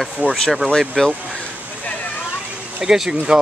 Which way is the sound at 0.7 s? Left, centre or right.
Centre.